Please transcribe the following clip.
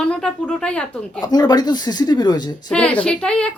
জনতা পুরোটাই আতঙ্কে। আপনার বাড়িতে সিসিটিভি রয়েছে, সেখানে হ্যাঁ, সেটাই।